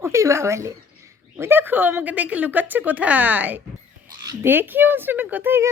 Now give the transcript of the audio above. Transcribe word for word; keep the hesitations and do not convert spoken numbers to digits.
ওই বাবালে, ওই দেখো আমাকে দেখে লুকাচ্ছে কোথায়। দেখি আমার কোথায়।